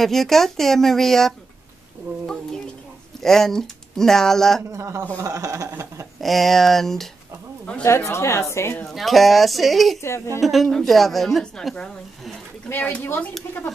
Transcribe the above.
Have you got there, Maria? And Nala. And That's Cassie. Cassie. Devin. Devin. It's not growing. Mary, do you want me to pick up a